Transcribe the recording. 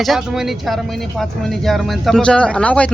5 महिने, 4 महिने, 5 महिने, 4 महिने. तुमचं नाव काय?